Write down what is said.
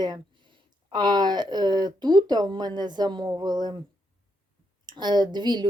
А тут у мене замовили дві.